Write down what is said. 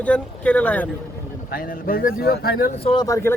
नियोजन केलेलं आहे आम्ही. भव्य दिव्य फायनल 16 तारखेला.